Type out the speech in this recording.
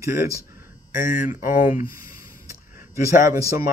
Kids, and just having somebody.